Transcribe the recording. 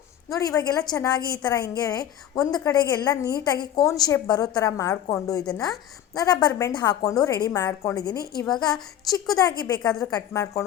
ನೋಡಿ, ಇವಾಗೆಲ್ಲ ಚೆನ್ನಾಗಿ ಈ ಥರ ಹಿಂಗೆ ಒಂದು ಕಡೆಗೆ ಎಲ್ಲ ನೀಟಾಗಿ ಕೋನ್ ಶೇಪ್ ಬರೋ ಥರ ಮಾಡಿಕೊಂಡು ಇದನ್ನು ರಬ್ಬರ್ ಬೆಂಡ್ ಹಾಕ್ಕೊಂಡು ರೆಡಿ ಮಾಡ್ಕೊಂಡಿದ್ದೀನಿ. ಇವಾಗ ಚಿಕ್ಕದಾಗಿ ಬೇಕಾದರೂ ಕಟ್ ಮಾಡ್ಕೊಂಡು.